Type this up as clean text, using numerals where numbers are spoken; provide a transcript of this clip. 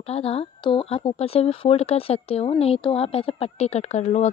था तो आप ऊपर से भी फोल्ड कर सकते हो, नहीं तो आप ऐसे पट्टी कट कर लो।